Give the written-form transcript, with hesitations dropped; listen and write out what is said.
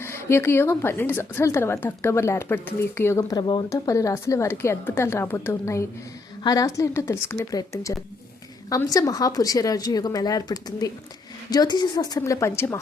ఈ యొక్క యోగం 12 సంవత్సరాల తర్వాత అక్టోబర్లో ఏర్పడుతుంది. ఈ యొక్క యోగం ప్రభావంతో పలు రాశుల వారికి అద్భుతాలు రాబోతూ ఉన్నాయి. ఆ రాశులు ఏంటో తెలుసుకునే ప్రయత్నం చేద్దాం. అంశ మహాపురుష రాజయోగం ఎలా ఏర్పడుతుంది? జ్యోతిష శాస్త్రంలో పంచ